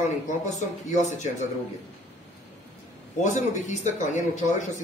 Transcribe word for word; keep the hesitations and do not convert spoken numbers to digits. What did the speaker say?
Kompasom i osećajem za druge. Posebno bih istakao njenu čovečnost.